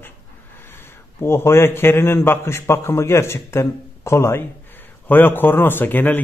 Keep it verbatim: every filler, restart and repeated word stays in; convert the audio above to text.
Bu Hoya Kerry'nin bakış bakımı gerçekten kolay. Hoya Cornosa genel.